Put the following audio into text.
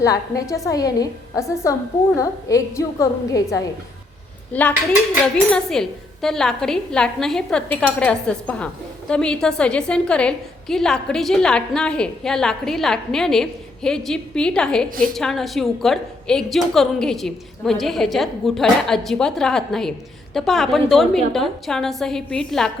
लाटण्याच्या साह्याने असं संपूर्ण एकजीव करून घ्यायचं आहे. लाकडी रवी नसेल तर लाकडी लाटणं हे प्रत्येकाकडे असतंच पहा. तर मी इथं सजेशन करेल की लाकडी जी लाटणं आहे, ह्या लाकडी लाटण्याने हे जी पीठ आहे हे छान अशी उकड एकजीव करून घ्यायची, म्हणजे ह्याच्यात गुठळ्या अजिबात राहत नाही. तर पहा, आपण 2 मिनटं छान असं हे पीठ लाकडी.